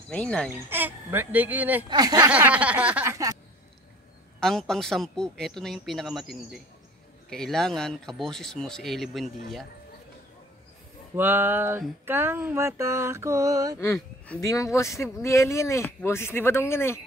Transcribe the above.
May 9. Birthday ko yun eh. Ang pangsampu, eto na yung pinakamatindi. Kailangan kaboses mo si Ely Buendia. Huwag kang matakot. Hindi mo boses ni Eli yan eh. Boses ni Badong yan eh.